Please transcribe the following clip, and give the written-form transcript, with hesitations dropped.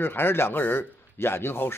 还是两个人眼睛好使。